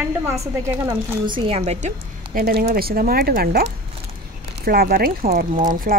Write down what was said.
2 മാസത്തേക്കൊക്കെ നമുക്ക് യൂസ് ചെയ്യാൻ പറ്റും. എന്നിട്ട് നിങ്ങൾ വിശദമായിട്ട് കണ്ടോ, ഫ്ലവറിങ് ഹോർമോൺ.